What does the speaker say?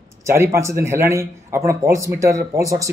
4-5 ଦିନ ହେଲାଣି, ଆପଣ pulse metre, pulse ଅକ୍ସି।